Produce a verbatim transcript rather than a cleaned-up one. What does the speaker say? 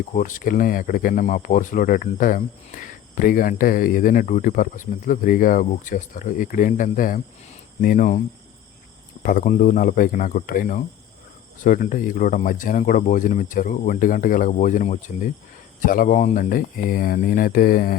కోర్సుకి వెళ్ళినా ఎక్కడికైనా మా పోర్సులో ఏంటంటే ఫ్రీగా, అంటే ఏదైనా డ్యూటీ పర్పస్ మీద ఫ్రీగా బుక్ చేస్తారు. ఇక్కడ ఏంటంటే నేను పదకొండు నలభైకి నాకు ట్రైను. సో ఏంటంటే ఇక్కడ కూడా మధ్యాహ్నం కూడా భోజనం ఇచ్చారు. ఒంటి గంటకి ఇలాగ భోజనం వచ్చింది. చాలా బాగుందండి. నేనైతే.